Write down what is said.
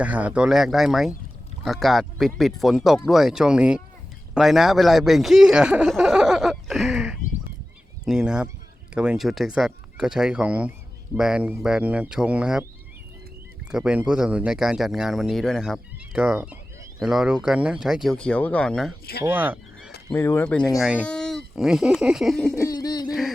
จะหาตัวแรกได้ไหม อากาศปิดปิดฝนตกด้วยช่วงนี้ อะไรนะเป็นไรเป็นขี้เหรอ นี่นะครับ ก็เป็นชุดเท็กซัสก็ใช้ของแบรนด์ชงนะครับ ก็เป็นผู้สนับสนุนในการจัดงานวันนี้ด้วยนะครับ ก็เดี๋ยวรอดูกันนะ ใช้เขียวๆไว้ก่อนนะ เพราะว่าไม่รู้นะเป็นยังไง